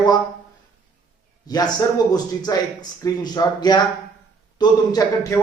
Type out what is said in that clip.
या सर्व गोष्टीचा एक स्क्रीनशॉट घ्या, तो तुमच्याकडे ठेवा.